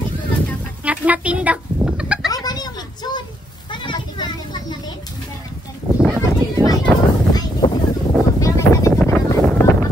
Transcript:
Ngat-ngatin daw. Ay, paano yung lechon? Paano natin ngat-ngatin? Pero may 7 ka pa naman.